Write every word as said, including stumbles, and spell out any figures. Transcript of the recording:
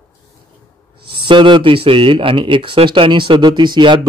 सदतीस येईल आणि एकसष्ट आणि सदतीस या.